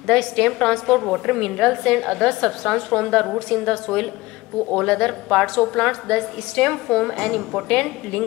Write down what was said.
The stem transport water, minerals and other substance from the roots in the soil to all other parts of plants. The stem form an important link.